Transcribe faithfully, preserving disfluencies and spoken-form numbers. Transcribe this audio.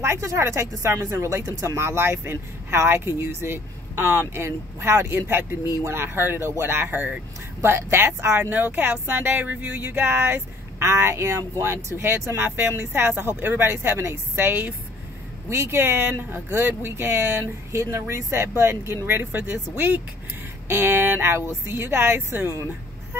Like to try to take the sermons and relate them to my life and how I can use it, um, and how it impacted me when I heard it or what I heard. But that's our No Cap Sunday review, you guys. I am going to head to my family's house. I hope everybody's having a safe weekend, a good weekend, hitting the reset button, getting ready for this week. And I will see you guys soon.